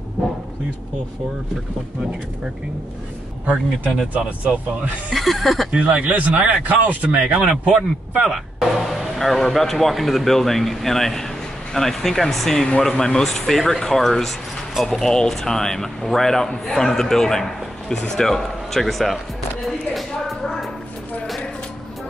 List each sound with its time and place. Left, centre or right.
3.5 s speech: centre
5.1 s speech: centre
5.7 s speech: right
7.4 s a man's voice: right
8.7 s speech: centre
19.9 s a sound: centre